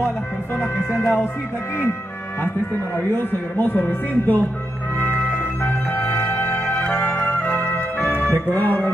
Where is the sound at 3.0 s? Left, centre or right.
Left.